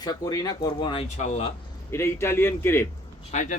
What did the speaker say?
করি না, করবো না ইনশাল্লাহ। এটা ইটালিয়ান ক্রেপ শাড়িটা।